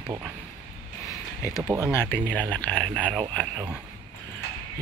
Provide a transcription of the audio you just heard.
Po. Ito po ang ating nilalakaran araw-araw.